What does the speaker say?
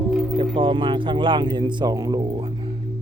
แต่พอมาข้างล่างเห็นสองรู